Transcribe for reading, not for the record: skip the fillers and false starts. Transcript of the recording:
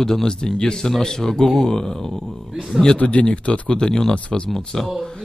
У нас деньги? Если у нашего гуру нету денег, то откуда они у нас возьмутся?